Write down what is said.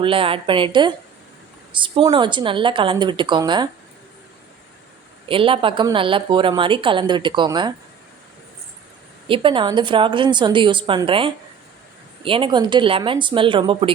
உள்ளே ஆட் பண்ணிவிட்டு ஸ்பூனை வச்சு நல்லா கலந்து விட்டுக்கோங்க. எல்லா பக்கமும் நல்லா போகிற மாதிரி கலந்து விட்டுக்கோங்க. இப்போ நான் வந்து ஃப்ராக்ரன்ஸ் வந்து யூஸ் பண்ணுறேன். எனக்கு வந்துட்டு லெமன் ஸ்மெல் ரொம்ப பிடிக்கும்.